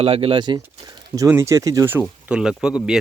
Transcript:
લાગેલા છે. જો નીચેથી જોશું તો લગભગ બે.